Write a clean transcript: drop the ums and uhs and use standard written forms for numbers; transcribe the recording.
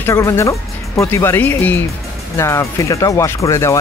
চেষ্টা করবেন যেন প্রতিবারই এই ফিল্টারটা ওয়াশ করে দেওয়া।